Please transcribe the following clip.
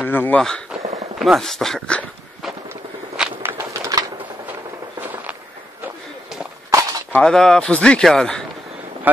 من الله ما تستحق. هذا فوزليكا هذا.